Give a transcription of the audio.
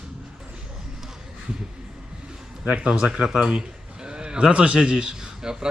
Jak tam za kratami? Za co siedzisz? Ja.